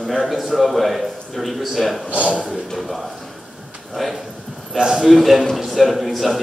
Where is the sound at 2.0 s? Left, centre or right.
Right.